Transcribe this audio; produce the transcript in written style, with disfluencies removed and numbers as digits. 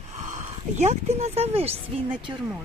Як ти назовеш свій натюрморт?